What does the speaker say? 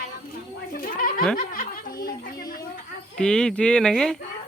হ্যাঁ, TG নাকি?